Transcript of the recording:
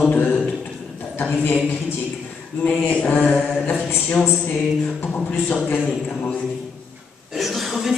D'arriver à une critique. Mais la fiction, c'est beaucoup plus organique, à mon avis. Je voudrais revenir.